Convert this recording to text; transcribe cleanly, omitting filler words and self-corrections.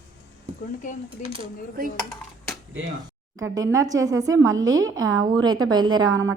గుండెకాయ ముక్కు దీంట్లో ఉంది. ఇంకా డిన్నర్ చేసేసి మళ్ళీ ఊరైతే బయలుదేరామన్నమాట.